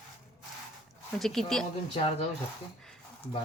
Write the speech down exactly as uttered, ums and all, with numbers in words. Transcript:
म्हणजे किती? मधून चार जाऊ शकते.